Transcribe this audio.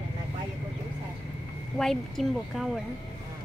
Quay chim bồ câu rồi đó.